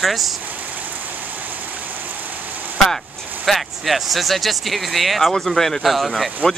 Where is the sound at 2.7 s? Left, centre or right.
Centre.